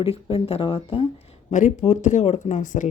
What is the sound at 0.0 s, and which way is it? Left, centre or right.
Speech, left.